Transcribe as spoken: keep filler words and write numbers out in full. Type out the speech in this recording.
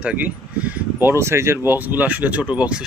থাকি। বড় সাইজের বক্সগুলো আসলে ছোট বক্সের।